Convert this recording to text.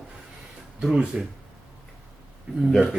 Друзі, Дякую.